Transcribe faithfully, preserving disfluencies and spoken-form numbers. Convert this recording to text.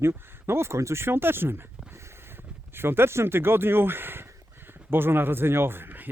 No bo w końcu świątecznym. Świątecznym tygodniu bożonarodzeniowym.